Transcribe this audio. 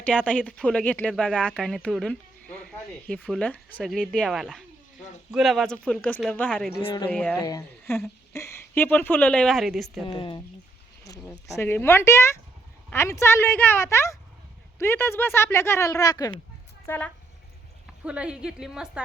ते आता ही फुलं घेतलेत बघा आकाने तोडून. ही फुलं सगळी देवाला. गुलाबाचं फुल कसलं भारी दिसतंय या. ही पण फुलं लय भारी दिसतात सगळी. मोंट्या, आम्ही चाललोय गावात. हा, तू इथंच बस आपल्या घराला राखण. चला, फुलं ही घेतली मस्त.